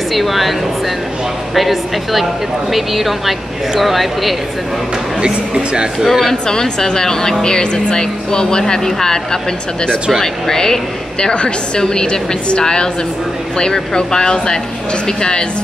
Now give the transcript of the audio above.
Ones, and I feel like maybe you don't like floral IPAs. And exactly. Or when someone says I don't like beers, it's like, well, what have you had up until this point, right? There are so many different styles and flavor profiles that just because